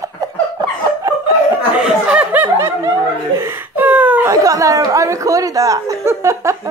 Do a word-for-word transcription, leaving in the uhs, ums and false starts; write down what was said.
That was absolutely brilliant. Oh, I got that. I recorded that.